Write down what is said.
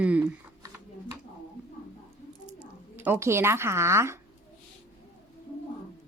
โอเคนะคะ